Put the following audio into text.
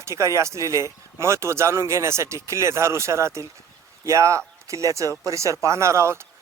ठिकाणी असलेले महत्त्व जाणून घेण्यासाठी किल्ले धारूर शहरातील या किल्ल्याचं परिसर पाहणार आहोत.